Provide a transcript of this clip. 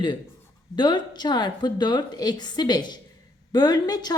4 çarpı 4 eksi 5. Bölme.